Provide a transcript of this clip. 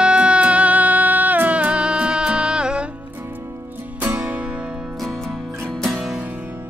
(no speech)